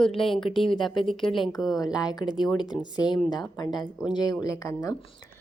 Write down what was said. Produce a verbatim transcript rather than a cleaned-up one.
ಎಂಕ್ TV the ಪೆದಿಕೆಡ್ಲ ಎಂಕ್ ಲಾಯ್ಕಡ್ ದೀವೊಡಿತ್ತುಂಡು same the ಪಂಡ ಒಂಜೇ ಲೆಕ್ಕನ್ನ.